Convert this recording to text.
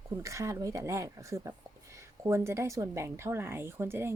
คุณคาดไว้แต่แรกอะคือแบบ ควรจะได้ส่วนแบ่งเท่าไหร่ควรจะได้